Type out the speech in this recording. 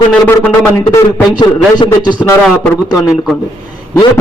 నిలబడకుండా మన ఇంటి దగ్గర పెన్షన్ రేషన్ తెచ్చిస్తున్నారో ఆ ప్రభుత్వాన్ని ఎన్నుకోండి. ఏ